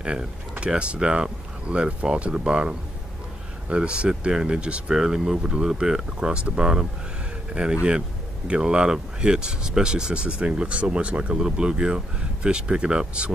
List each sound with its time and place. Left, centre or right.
0.0 s speech: right
11.3 s speech: centre